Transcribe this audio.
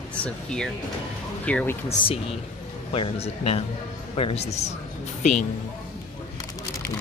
So here we can see, where is it now? Where is this thing?